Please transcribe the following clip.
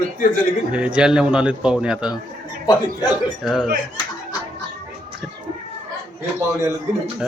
ते झाले की हे जालन्याहून आलेत पाहुणे आता. पाणी प्यायला. हा. हे पाहुणे आले की नाही?